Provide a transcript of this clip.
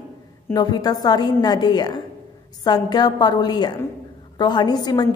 Novitasari Nadea, Sangga Parulian, Rohani.